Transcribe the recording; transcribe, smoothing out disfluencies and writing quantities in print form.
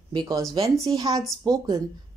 Because when she had spoken,